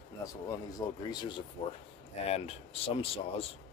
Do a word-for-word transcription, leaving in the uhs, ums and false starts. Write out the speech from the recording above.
And that's what one of these little greasers are for. And some saws.